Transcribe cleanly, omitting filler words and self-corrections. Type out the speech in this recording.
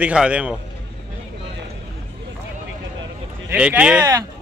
दिखा दें वो। एक ये।